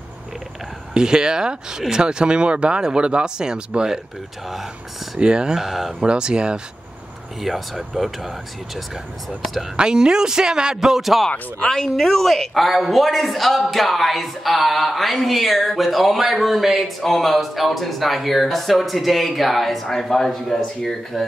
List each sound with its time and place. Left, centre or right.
0.9 s speech: centre
5.2 s speech: right
5.6 s a man's voice: centre
6.1 s speech: right
7.4 s a man's voice: centre
9.8 s a man's voice: centre
11.7 s a man's voice: centre